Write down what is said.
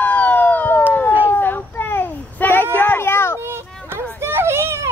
Faith, you're already out. I'm still here.